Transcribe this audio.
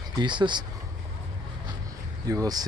pieces. You will see.